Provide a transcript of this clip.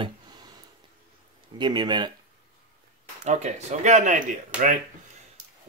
Give me a minute. Okay, so I've got an idea, right?